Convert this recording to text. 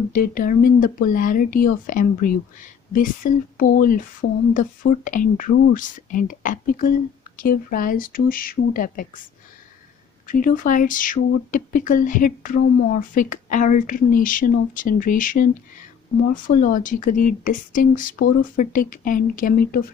Determine the polarity of embryo. Basal pole form the foot and roots, and apical give rise to shoot apex. Pteridophytes show typical heteromorphic alternation of generation, morphologically distinct sporophytic and gametophytic.